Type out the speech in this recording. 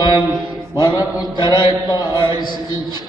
Mana bu Darayev ailesidan.